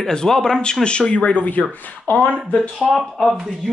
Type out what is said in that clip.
As well, but I'm just going to show you right over here. On the top of the